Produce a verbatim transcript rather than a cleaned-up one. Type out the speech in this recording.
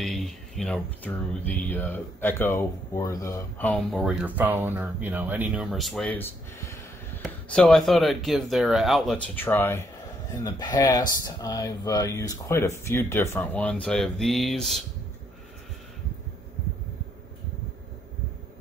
You know, through the uh, Echo or the Home or your phone or, you know, any numerous ways. So I thought I'd give their outlets a try. In the past, I've uh, used quite a few different ones. I have these.